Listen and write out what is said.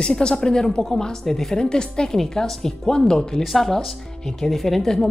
Necesitas aprender un poco más de diferentes técnicas y cuándo utilizarlas, en qué diferentes